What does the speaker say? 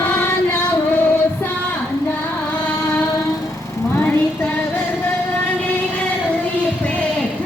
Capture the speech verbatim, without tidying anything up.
ஓசானா, மரித்தவர்கள் அநேகர் உயிர்.